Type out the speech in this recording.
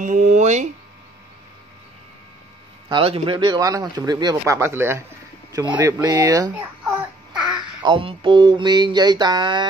មួយឥឡូវជម្រាបលាក៏បានដែរជម្រាបលាប៉ាប៉ាបាក់សលេជម្រាបលាអ៊ំពូមីងយាយតា។